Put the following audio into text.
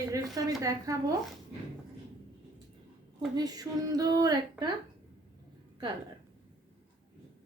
এই ড্রেসটা আমি দেখাবো, খুবই সুন্দর একটা কালার।